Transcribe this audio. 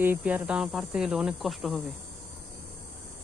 এই পেয়ারাটা আমার পারতে গেলে অনেক কষ্ট হবে।